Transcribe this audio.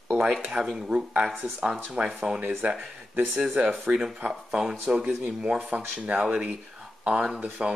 Like having root access onto my phone is that this is a FreedomPop phone, so it gives me more functionality on the phone.